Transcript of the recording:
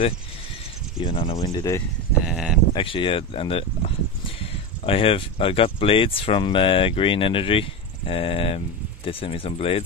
Even on a windy day. Actually, yeah, and I got blades from Green Energy. They sent me some blades.